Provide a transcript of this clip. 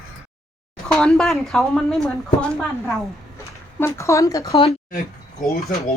ค้อนบ้านเขามันไม่เหมือนค้อนบ้านเรา มันค้อนกับค้อน Große.